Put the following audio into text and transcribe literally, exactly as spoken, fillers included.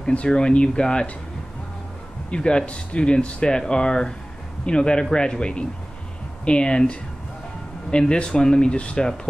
Zero, and you've got you've got students that are, you know, that are graduating. And in this one, let me just uh, pull.